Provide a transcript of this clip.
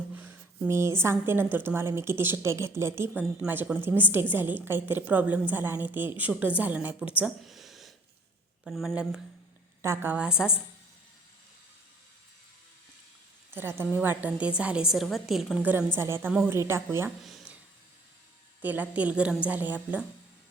मी सांगते नंतर तुम्हाला मी किती शिट्ट्या घेतल्या ती, पण माझ्याकडून ती मिस्टेक झाली, काहीतरी प्रॉब्लेम झाला आणि ते शूटच झालं नाही पुढचं. पण म्हणलं टाकावा असाच. तर आता मी वाटण ते झाले सर्व, तेल पण गरम झाले. आता मोहरी टाकूया तेलात. तेल गरम झालं आहे आपलं.